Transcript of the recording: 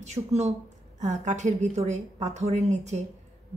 শুকনো কাঠের ভিতরে, পাথরের নিচে।